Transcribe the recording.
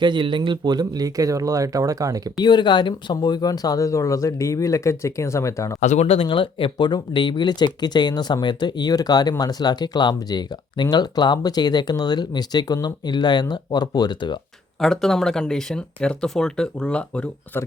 ഇല്ലെങ്കിൽ പോലും ലീക്കേജ് ഉള്ളതായിട്ട് അവിടെ കാണിക്കും. ഈ ഒരു കാര്യം സംഭവിക്കുവാൻ സാധ്യതയുള്ളത് DBയിലൊക്കെ ചെക്ക് ചെയ്യുന്ന സമയത്താണ്. അതുകൊണ്ട് നിങ്ങൾ എപ്പോഴും DBയിൽ ചെക്ക് ചെയ്യുന്ന സമയത്ത് ഈ ഒരു കാര്യം മനസ്സിലാക്കി ക്ലാമ്പ് ചെയ്യുക. നിങ്ങൾ ക്ലാമ്പ് ചെയ്തേക്കുന്നതിൽ മിസ്റ്റേക്ക് ഒന്നും ഇല്ല എന്ന് ഉറപ്പുവരുത്തുക. അടുത്ത നമ്മുടെ condition earth fault ഉള്ള ഒരു